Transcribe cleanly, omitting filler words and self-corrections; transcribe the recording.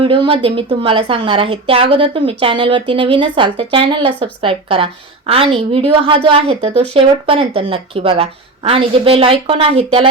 व्हिडिओमध्ये मी तुम्हाला सांगणार आहे. त्या अगोदर तुम्ही चॅनलवरती नवीन असाल तर चॅनलला सबस्क्राईब करा आणि व्हिडिओ हा जो आहे तर तो शेवटपर्यंत नक्की बघा आणि जे बेल आयकॉन आहे त्याला.